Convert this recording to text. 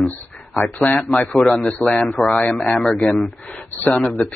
I plant my foot on this land, for I am Amergin, son of the